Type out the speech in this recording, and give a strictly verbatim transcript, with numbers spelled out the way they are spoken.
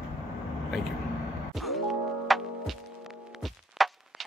Thank you.